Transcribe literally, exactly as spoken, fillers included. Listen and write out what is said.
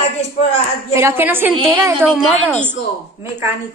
Pero es que no se entera de todos modos. Mecánico. Mecánico.